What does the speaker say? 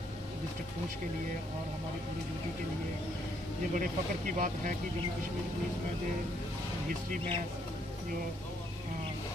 District Poonch के लिए और हमारी पूरी यूटी के लिए ये बड़े फ़ख्र की बात है कि जम्मू कश्मीर पुलिस में जो हिस्ट्री में जो।